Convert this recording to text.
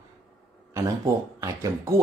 អាហ្នឹងពួកអាចចំគួ។